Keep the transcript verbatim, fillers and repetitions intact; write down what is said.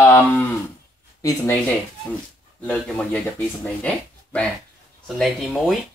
អឺពីសំឡេងទេខ្ញុំលើកយកមកនិយាយតែពីសំឡេងទេបាទសំឡេងទីមួយ។